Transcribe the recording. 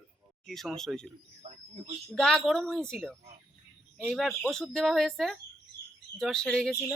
কি সমস্যা হয়েছিল? গা গরম হয়েছিল, এইবার ওষুধ দেওয়া হয়েছে, জ্বর সেরে গেছিল।